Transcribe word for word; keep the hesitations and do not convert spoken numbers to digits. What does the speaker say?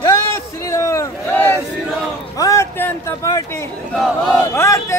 Jai Shriram, Jai Shriram. Bharatiya Janata party, Bharatiya.